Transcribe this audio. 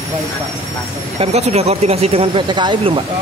Pemkot sudah koordinasi dengan PT KAI belum, Pak?